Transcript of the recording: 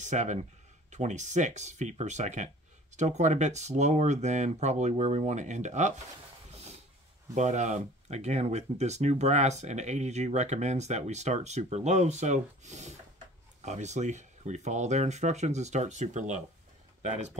27, 26 feet per second. Still quite a bit slower than probably where we want to end up. But again, with this new brass, and ADG recommends that we start super low. So obviously we follow their instructions and start super low. That is